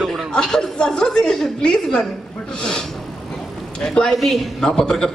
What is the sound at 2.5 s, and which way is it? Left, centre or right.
Vehicle, left.